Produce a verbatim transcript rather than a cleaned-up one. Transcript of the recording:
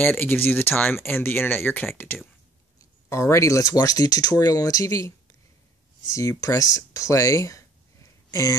And it gives you the time and the internet you're connected to. Alrighty, let's watch the tutorial on the T V. So you press play, and